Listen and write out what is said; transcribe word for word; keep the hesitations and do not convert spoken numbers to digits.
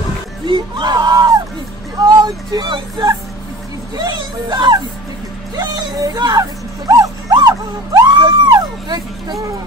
Oh, Jesus! Jesus! Jesus! Take it, take it, take it.